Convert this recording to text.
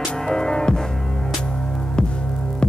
(no speech)